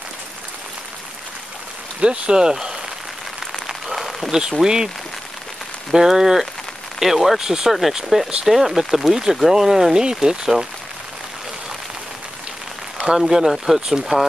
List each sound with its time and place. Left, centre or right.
2.0 s speech: right
3.3 s a sound: centre
4.4 s speech: centre
13.2 s speech: centre